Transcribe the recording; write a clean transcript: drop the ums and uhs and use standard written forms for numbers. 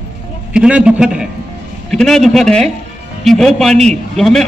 कितना दुखद है, कितना दुखद है कि वो पानी जो हमें।